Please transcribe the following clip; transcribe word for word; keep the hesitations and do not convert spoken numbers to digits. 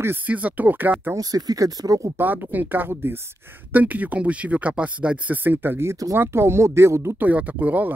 Precisa trocar, então você fica despreocupado com um carro desse. Tanque de combustível capacidade de sessenta litros. No atual modelo do Toyota Corolla,